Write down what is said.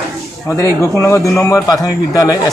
আমাদের এই গোকুলনগর 2 নম্বর প্রাথমিক বিদ্যালয়।